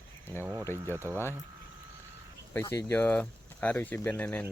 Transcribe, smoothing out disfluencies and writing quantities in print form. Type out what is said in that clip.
ને હું રહી ગયો તો વાહ. પછી જો આરુષી બેન એને.